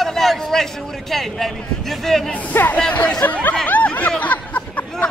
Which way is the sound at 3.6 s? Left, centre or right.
Left.